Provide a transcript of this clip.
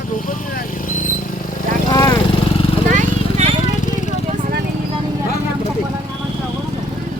हा.